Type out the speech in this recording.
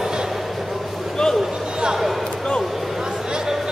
Go! Go!